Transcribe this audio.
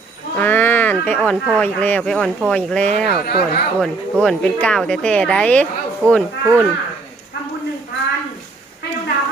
อ่านไปอ่อนพออีกแล้ว ไปอ่อนพออีกแล้วพูนพูนพูนเป็นก้าวแต่แต่ได้พูนพูน ทำบุญ1,000ให้น้องดาว